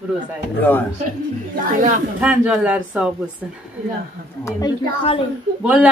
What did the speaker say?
Ro'za. Tan jonlari sog' bo'lsin. Bolalar.